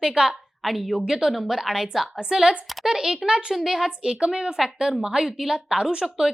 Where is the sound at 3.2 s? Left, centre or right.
Right.